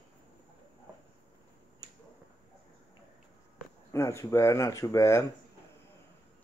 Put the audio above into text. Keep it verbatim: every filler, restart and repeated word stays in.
Not too bad, not too bad.